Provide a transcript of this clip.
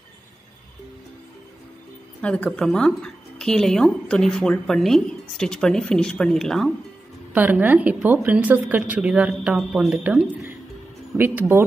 அதுக்கப்புறமா கீழேயும் துணி ஃபோல்ட் பண்ணி ஸ்டிச் பண்ணி ஃபினிஷ் பண்ணிடலாம். பாருங்கள், இப்போது princess cut churidar top வந்துட்டு வித் போட்.